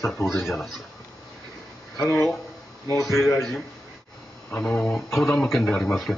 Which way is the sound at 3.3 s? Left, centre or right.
Centre.